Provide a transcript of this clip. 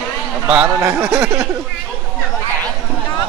បានណា។